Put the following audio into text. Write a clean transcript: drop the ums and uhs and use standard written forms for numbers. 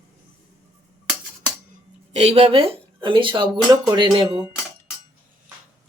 এইভাবে আমি সবগুলো করে নেব।